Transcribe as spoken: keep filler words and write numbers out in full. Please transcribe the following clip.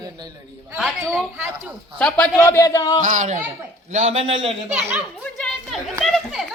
નહીં લડીએ બાપા. સાચું? સાચું. શપથ લો બે જણો. હા, રે, લે, અમે નહીં લડીએ બાપા. પેલા હું જાય તો.